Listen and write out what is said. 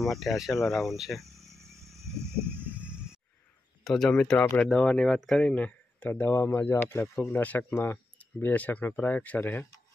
માટે આ છેલ્લો રાઉન્ડ છે. તો જો મિત્રો, આપણે દવાની વાત કરીને તો દવામાં જો આપણે ફૂગનાશકમાં બીએસએફનો પ્રાયક્ષર છે.